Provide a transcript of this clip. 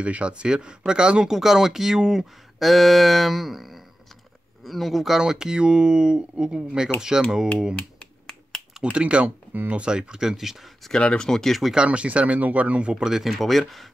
Deixar de ser. Por acaso não colocaram aqui o, não colocaram aqui o, como é que ele se chama? O Trincão. Não sei, portanto isto se calhar eles estão aqui a explicar, mas sinceramente agora não vou perder tempo a ler.